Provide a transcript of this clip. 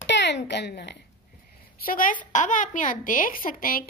Turn करना है। So guys, अब आप यहाँ देख सकते हैं।